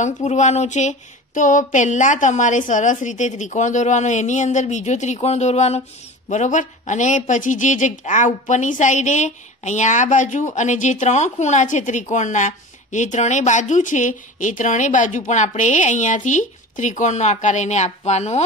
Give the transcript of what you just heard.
રંગ પૂરવાનો છે. તો પહેલાં તમારે સરસ રીતે ત્રિકોણ દોરવાનો, એની અંદર બીજો ત્રિકોણ દોરવાનો, બરોબર? અને પછી જે આ ઉપરની સાઈડે, અહીંયા આ બાજુ, અને જે ત્રણ ખૂણા છે ત્રિકોણના, એ ત્રણેય બાજુ છે, એ ત્રણેય બાજુ પણ આપણે અહીંયાથી ત્રિકોણનો આકાર એને આપવાનો.